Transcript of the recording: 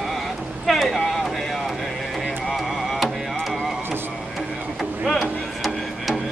Just keep the language.